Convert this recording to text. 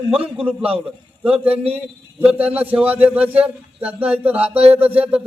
म्हणून कुलूप लावलं. तर त्यांनी जर त्यांना सेवा देत असेल, त्यांना इथं राहता येत असेल तर.